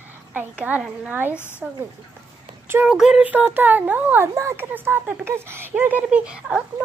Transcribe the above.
I got a nice sleep. You're gonna stop that? No, I'm not gonna stop it because you're gonna be. No.